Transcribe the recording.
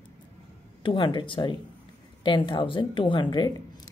200, sorry, 10,200.